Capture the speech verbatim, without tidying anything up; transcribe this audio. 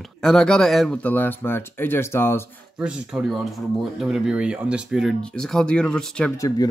And I gotta end with the last match, A J Styles versus Cody Rhodes for the W W E Undisputed, is it called the Universal Championship?